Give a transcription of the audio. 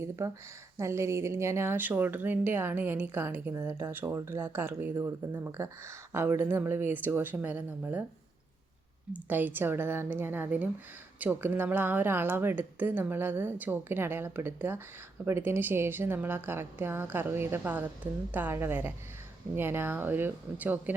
ഇതിപ്പോൾ നല്ല രീതിയിൽ ഞാൻ ആ ഷോൾഡറിന്റെ ആണ് ഞാൻ ഈ കാണിക്കുന്നത് കേട്ടോ. ആ ഷോൾഡറിൽ ആ കർവ് ചെയ്ത് കൊടുക്കുന്നത് നമുക്ക് അവിടുന്ന് നമ്മൾ വേസ്റ്റ് പോർഷൻ വരെ നമ്മൾ തയ്ച്ച് അവിടെ താണ്ട് ഞാൻ അതിനും ചോക്കിന് നമ്മൾ ആ ഒരു അളവെടുത്ത് നമ്മളത് ചോക്കിന് അടയാളപ്പെടുത്തുക. അപ്പോൾ എടുത്തതിന് ശേഷം നമ്മൾ ആ കറക്റ്റ് ആ കർവ് ചെയ്ത ഭാഗത്തു നിന്ന് താഴെ വരെ ഞാൻ ആ ഒരു ചോക്കിന്.